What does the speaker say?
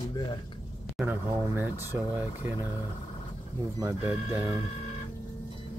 Back. I'm gonna home it so I can move my bed down.